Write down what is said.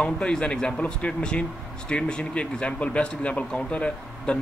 Counter is an example of state machine. State machine की example, best example counter है। The